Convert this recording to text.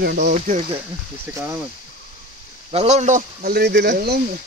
Okay okay, കാണാൻ വെള്ളമുണ്ടോ നല്ല രീതിയിൽ? വെള്ളം.